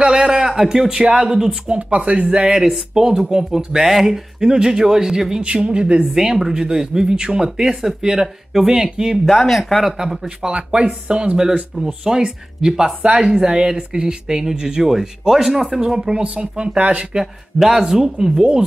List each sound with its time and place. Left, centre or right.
0.0 s speech: centre
1.3 s speech: centre
1.7 s speech: right
2.5 s speech: centre
9.3 s speech: centre
9.9 s speech: centre
11.7 s speech: centre; by 17.2 s right
17.6 s speech: centre